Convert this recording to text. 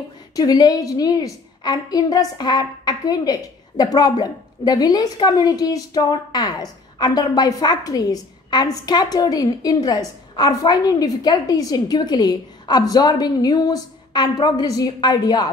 To village needs and interests had acquainted the problem. The village communities torn as under by factories and scattered in interests are finding difficulties in quickly absorbing news and progressive ideas.